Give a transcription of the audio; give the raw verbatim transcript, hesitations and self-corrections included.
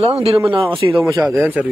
Lang, hindi naman nakakasilaw masyado. Yan, Sir.